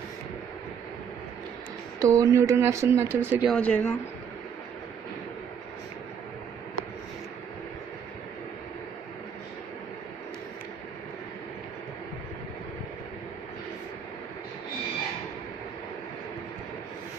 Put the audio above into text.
तो Newton Raphson method से क्या हो जाएगा,